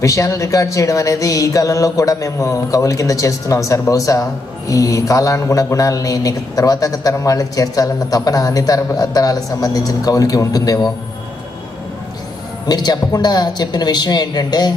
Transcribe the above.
విషయాలను రికార్డ్ చేయడం అనేది ఈ కాలంలో కూడా మేము కవుల కింద చేస్తున్నాం సార్. బహుశా ఈ కాలానుగుణ గుణాలని తర్వాత తరం వాళ్ళకి చేర్చాలన్న తపన అన్ని తరాలకు సంబంధించిన కవులకి ఉంటుందేమో. మీరు చెప్పకుండా చెప్పిన విషయం ఏంటంటే,